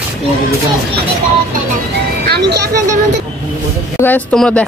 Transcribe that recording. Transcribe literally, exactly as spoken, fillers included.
আমি কি আপনাদের মতো গাইস তোমরা।